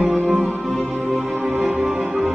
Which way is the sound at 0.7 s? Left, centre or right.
Right.